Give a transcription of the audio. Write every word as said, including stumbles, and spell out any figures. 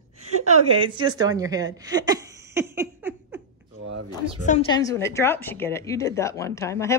Okay, it's just on your head. So obvious, right? Sometimes when it drops, you get it. You did that one time. I have.